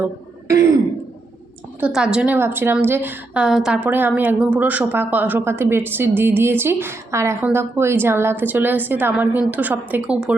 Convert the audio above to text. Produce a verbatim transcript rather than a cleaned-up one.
তো তার জন্যে ভাবছিলাম যে তারপরে আমি একদম পুরো সোফা সোফাতে বেডশিট দিয়ে দিয়েছি। আর এখন দেখো এই জানলাতে চলে এসেছি। তো আমার কিন্তু সবথেকে উপরে।